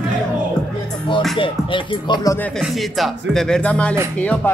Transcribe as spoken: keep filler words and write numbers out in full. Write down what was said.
Empiezo porque el hip hop lo necesita. De verdad me ha elegido para.